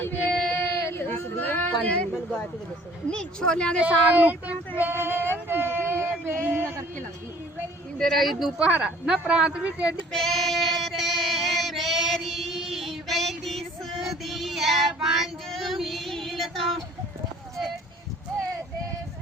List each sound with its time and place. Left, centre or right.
0.0 s child singing: left
1.4 s a sound: left
3.1 s speech: centre
3.8 s speech: right
4.8 s a sound: right
6.4 s a man's voice: right
7.9 s speech: centre
8.5 s a man's voice: right
10.1 s female singing: centre
14.1 s child singing: centre
15.4 s female singing: centre